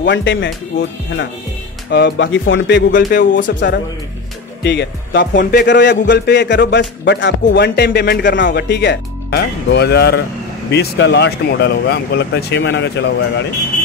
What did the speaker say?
One time है वो, है ना। बाकी फ़ोन पे, गूगल पे, वो सब सारा ठीक है। तो आप फ़ोन पे करो या गूगल पे करो बस, बट आपको one time payment करना होगा, ठीक है। 2020 का लास्ट मॉडल होगा, हमको लगता है 6 महीना का चला हुआ है गाड़ी।